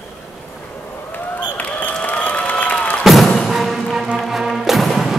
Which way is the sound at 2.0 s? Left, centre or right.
Left.